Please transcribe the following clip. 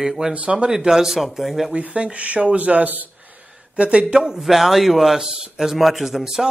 When somebody does something that we think shows us that they don't value us as much as themselves.